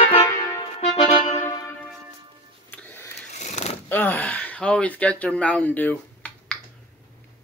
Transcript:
Ugh, always get your Mountain Dew.